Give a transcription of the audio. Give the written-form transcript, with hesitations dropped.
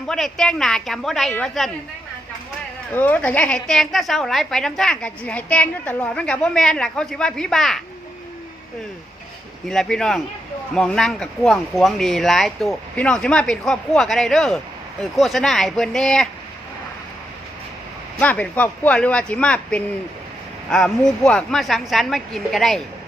บ่ได้แต่งหน้าจำบ่ได้ว่าซั่น เออแต่อยากให้แต่งแต่เช้าหลายไปนำทางก็สิให้แต่งอยู่ตลอดมันก็บ่แม่นล่ะเขาสิว่าผีบ้า เออ นี่แหละพี่น้องหมองนั่งก็กว้างขวางดีหลายตู้พี่น้องสิมาเป็นครอบครัวก็ได้เด้อเออโฆษณาให้เพิ่นแน่ มาเป็นครอบครัวหรือว่าสิมาเป็น หมู่พวกมาสังสรรค์มากินก็ได้